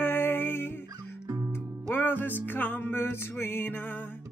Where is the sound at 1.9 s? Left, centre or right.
Left.